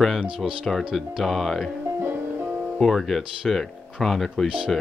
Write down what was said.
Friends will start to die or get sick, chronically sick.